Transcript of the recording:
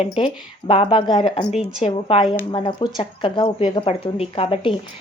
అంటే బాబాగారు అందించే ఉపాయం మనకు చక్కగా ఉపయోగపడుతుంది. కాబట్టి.